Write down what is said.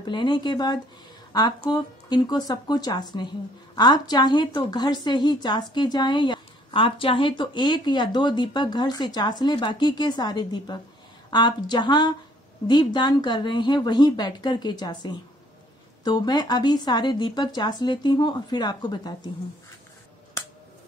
लेने के बाद आपको इनको सबको चासने हैं। आप चाहें तो घर से ही चास के जाएं या आप चाहें तो एक या दो दीपक घर से चास लें, बाकी के सारे दीपक आप जहां दीपदान कर रहे हैं वहीं बैठकर के चासें। तो मैं अभी सारे दीपक चास लेती हूँ और फिर आपको बताती हूँ।